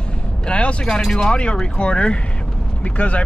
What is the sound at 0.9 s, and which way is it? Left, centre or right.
Speech, centre.